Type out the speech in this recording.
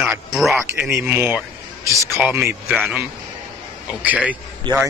Not Brock anymore. Just call me Venom. Okay? Yeah, I